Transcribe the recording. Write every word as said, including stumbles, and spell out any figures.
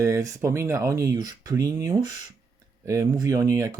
Wspomina o niej już Pliniusz, mówi o niej jako